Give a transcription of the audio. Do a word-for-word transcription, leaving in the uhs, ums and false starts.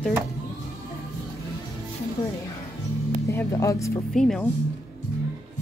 thirty. one thirty. They have the Uggs for female.